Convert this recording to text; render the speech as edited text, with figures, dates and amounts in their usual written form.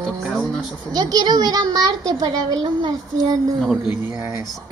Cada uno de esos Yo quiero ver a Marte para ver los marcianos. No, porque hoy día es.